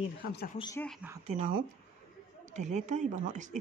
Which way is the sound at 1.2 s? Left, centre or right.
Right.